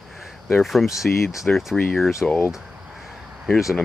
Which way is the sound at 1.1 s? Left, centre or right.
Left.